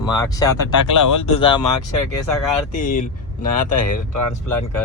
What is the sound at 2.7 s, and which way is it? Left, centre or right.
Speech, left.